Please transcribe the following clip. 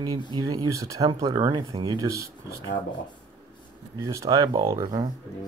You didn't use a template or anything. You just eyeball. You just eyeballed it, huh?